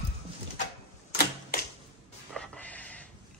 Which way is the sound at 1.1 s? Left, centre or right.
Left.